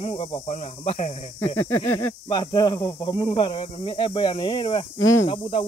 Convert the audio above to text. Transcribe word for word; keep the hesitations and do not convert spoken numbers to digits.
มูก็บอกคนมาบ้า บ้าเธอผมมูบ้าไม่เอ้ยเบียนี่ด้วย อืม ตาบูตา。